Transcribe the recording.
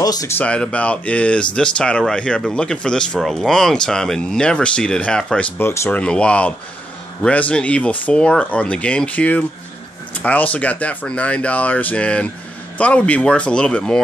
Most excited about is this title right here. I've been looking for this for a long time and never seen it at Half Price Books or in the wild. Resident Evil 4 on the GameCube. I also got that for $9 and thought it would be worth a little bit more.